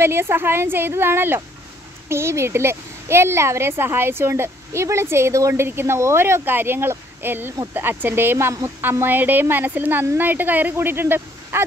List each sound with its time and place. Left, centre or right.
0.0 s a woman's voice: right